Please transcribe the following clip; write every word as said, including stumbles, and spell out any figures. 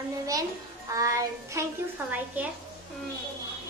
নেবেন। আর thank you সবাইকে।